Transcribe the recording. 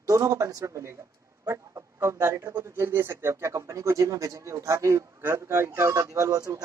दोनों को पनिशमेंट मिलेगा। बट अब डायरेक्टर को तो जेल दे सकते हैं, अब क्या कंपनी को जेल में भेजेंगे? उठा के घर का ईटा उटा दीवार वाल से उठा।